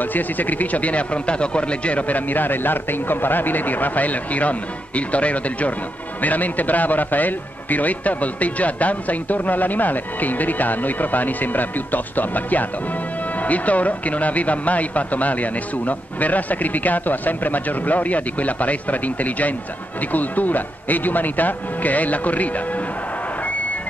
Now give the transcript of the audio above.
Qualsiasi sacrificio viene affrontato a cuor leggero per ammirare l'arte incomparabile di Rafael Giron, il torero del giorno. Veramente bravo Rafael, piroetta, volteggia, danza intorno all'animale, che in verità a noi profani sembra piuttosto abbacchiato. Il toro, che non aveva mai fatto male a nessuno, verrà sacrificato a sempre maggior gloria di quella palestra di intelligenza, di cultura e di umanità che è la corrida.